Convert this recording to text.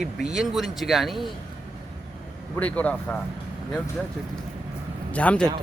ఈ బియ్యం గురించి కానీ ఇప్పుడు ఇక్కడ ఒక ఏమిటి చెట్టు? జామ చెట్టు.